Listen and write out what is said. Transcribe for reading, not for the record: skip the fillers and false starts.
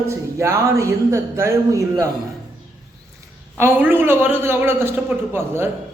யார் எந்த தயவும் இல்லாமல் அவன் உள்ளுக்குள்ளே வர்றதுக்கு அவ்வளோ கஷ்டப்பட்டிருப்பான் சார்.